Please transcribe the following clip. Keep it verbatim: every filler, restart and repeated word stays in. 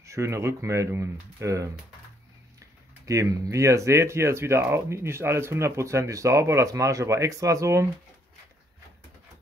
schöne Rückmeldungen äh, geben. Wie ihr seht, hier ist wieder auch nicht alles hundertprozentig sauber, das mache ich aber extra so.